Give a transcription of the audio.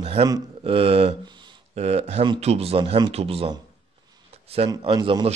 Hem tu bizan, hem tu bizan. Sen aynı zamanda.